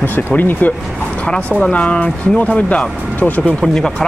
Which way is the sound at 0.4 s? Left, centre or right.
Left.